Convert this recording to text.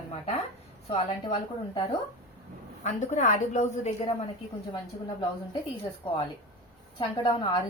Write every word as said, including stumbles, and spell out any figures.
అనమాట. సో అలాంటి వాళ్ళు కూడా ఉంటారు. అందుకని ఆది బ్లౌజ్ దగ్గర మనకి కొంచెం మంచిగా ఉన్న బ్లౌజ్ ఉంటే తీసేసుకోవాలి. చంక డౌన్ ఆరు.